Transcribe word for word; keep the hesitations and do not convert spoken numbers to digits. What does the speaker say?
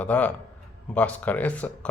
Bhaskar S.